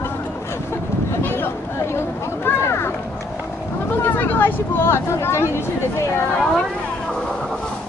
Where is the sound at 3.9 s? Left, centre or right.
Left.